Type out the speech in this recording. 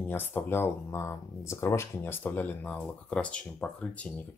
Не оставлял на закрывашки, не оставляли на лакокрасочном покрытии никаких.